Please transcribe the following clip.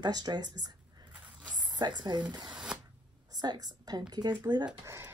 This dress was £6. £6, can you guys believe it?